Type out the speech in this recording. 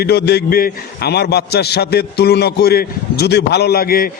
Video দেখবে, আমার বাচ্চার সাথে তুলনা করে যদি ভালো লাগে।